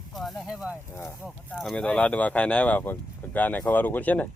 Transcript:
હા, અમે તો લાડવા ખાઈને આવ્યા, પણ ગાને ખવારવું પડશે ને.